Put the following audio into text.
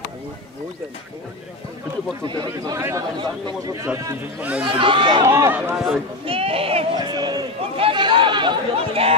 Ich bin immer zu der gesagt, ich meine Sachen nochmal kurz. Da hab ich den von meinem Kollegen.